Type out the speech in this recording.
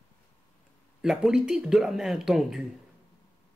La politique de la main tendue.